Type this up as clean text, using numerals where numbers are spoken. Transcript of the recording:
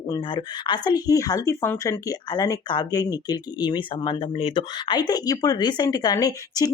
ఉన్నారు. అసలు ఈ హల్దీ ఫంక్షన్కి అలానే కావ్య నిఖిల్కి ఏమీ సంబంధం లేదు. అయితే ఇప్పుడు రీసెంట్గానే చిన్ని.